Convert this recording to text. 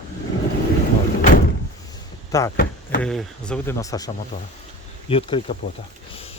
От. Так, заведи на Саша мотора. І відкрий капота.